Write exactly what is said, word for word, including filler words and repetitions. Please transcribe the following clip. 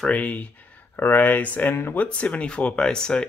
Three arrays, and with seventy-four base, so.